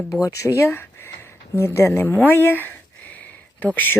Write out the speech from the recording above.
Бачу я, ніде немає. Так що.